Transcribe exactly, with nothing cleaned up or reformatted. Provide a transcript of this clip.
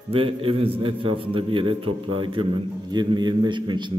Ve evinizin etrafında bir yere toprağa gömün. yirmi yirmi beş gün içinde.